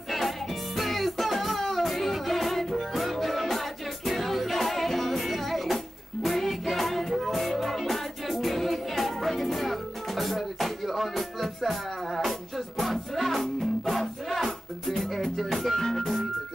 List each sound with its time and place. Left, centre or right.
0.1 s music: centre